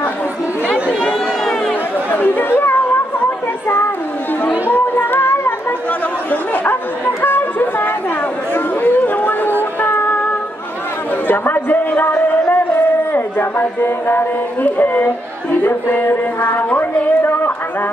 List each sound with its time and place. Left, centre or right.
2.0 s chatter: left
4.5 s music: left
6.5 s bow-wow: left
8.5 s chatter: left
9.6 s child singing: left
11.2 s a sound: left
16.3 s a woman's voice: left
17.2 s a sound: left